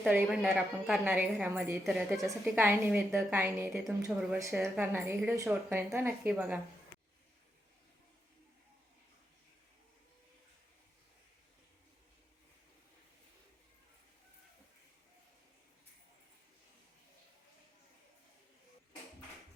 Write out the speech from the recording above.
तळी भंडारा आपण करणार आहे घरामध्ये, तर त्याच्यासाठी काय नैवेद्य काय नाही ते तुमच्याबरोबर शेअर करणार आहे. व्हिडिओ शेवटपर्यंत नक्की बघा.